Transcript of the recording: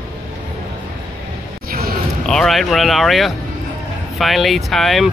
All right, we're in Aria. Finally time.